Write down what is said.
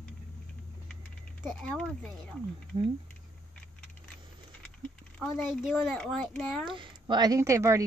The elevator. Mm-hmm. Are they doing it right now? Well, I think they've already